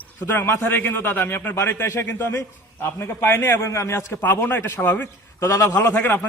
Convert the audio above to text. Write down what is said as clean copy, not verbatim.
সুতরাং মাথায় রেখে কিন্তু দাদা, আমি আপনার বাড়িতে এসে কিন্তু আমি আপনাকে পাইনি এবং আমি আজকে পাবো না, এটা স্বাভাবিক। তো দাদা ভালো থাকেন আপনার।